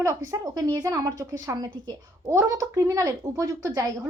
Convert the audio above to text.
বলে, অফিসার, ওকে নিয়ে যান আমার চোখের সামনে থেকে, ওর মতো ক্রিমিনালের উপযুক্ত জায়গা হলো।